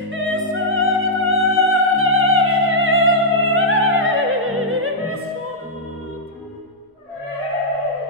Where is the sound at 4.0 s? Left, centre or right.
Right.